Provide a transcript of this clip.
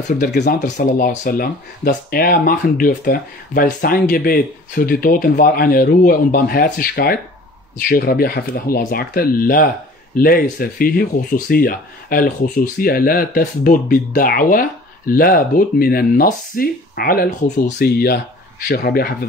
Für der Gesandte sallallahu alaihi wasallam, dass er machen dürfte, weil sein Gebet für die Toten war eine Ruhe und Barmherzigkeit. Sheikh Rabi' Hafidahullah sagte, La laysa fihi khususiyya. Al-khususiyya la tathbut bid-da'wa, la bud min an-nass ala al-khususiyya. Sheikh Rabi'